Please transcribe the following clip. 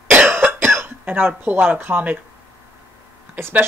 And I would pull out a comic, especially.